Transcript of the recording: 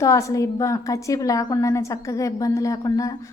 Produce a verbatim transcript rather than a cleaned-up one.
అసలు ఇబ్బ కర్చీఫ్ లేకుండానే చక్కగా ఇబ్బంది లేకుండా.